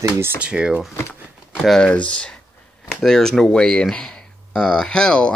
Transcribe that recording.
These two, because there's no way in hell.